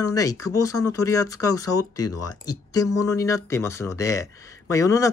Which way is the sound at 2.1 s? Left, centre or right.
Left.